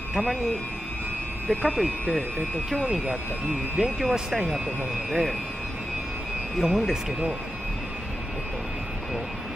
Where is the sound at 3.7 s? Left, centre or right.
Centre.